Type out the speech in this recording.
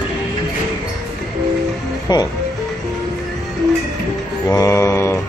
커. 와.